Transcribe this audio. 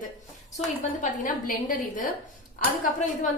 So இது வந்து பாத்தீங்கன்னா பிளெண்டர் இது. அதுக்கப்புறம் இது வந்து